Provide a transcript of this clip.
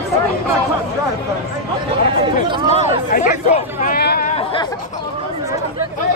I can't talk.